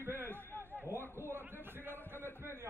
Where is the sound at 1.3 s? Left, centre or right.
Right.